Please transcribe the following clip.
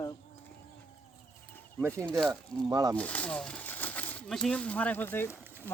Machine দেয়া মারামু। Machine মারাই ফেলতে।